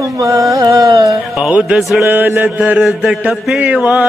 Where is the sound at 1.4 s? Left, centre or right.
Centre.